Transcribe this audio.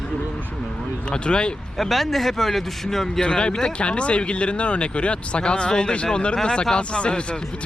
Durduğunu düşünmüyorum o yüzden. Ha, Turgay, Ya ben de hep öyle düşünüyorum genelde. Turgay bir de kendi sevgililerinden örnek veriyor. Sakalsız olduğu için onların da sakalsız sevgilisi.